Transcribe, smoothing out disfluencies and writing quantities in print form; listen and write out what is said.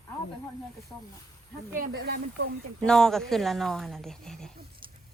เอาไปฮอดเฮือนกระส้มเนาะ ถ้าแกงแบบเวลามันปรุงจัง นอก็ขึ้นละนอหั่นน่ะเด้เด้เด้